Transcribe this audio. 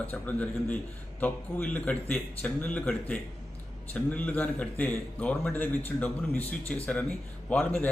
చెప్పడం జరిగింది. తక్కువ ఇల్లు కడితే, చిన్న ఇల్లు కడితే, చిన్న ఇల్లు కానీ కడితే గవర్నమెంట్ దగ్గర ఇచ్చిన డబ్బును మిస్యూజ్ చేశారని వాళ్ళ మీద.